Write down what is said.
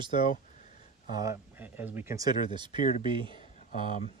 Though, as we consider this pier to be,